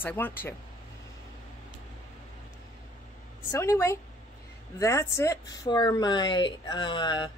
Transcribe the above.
I want to. So anyway, that's it for my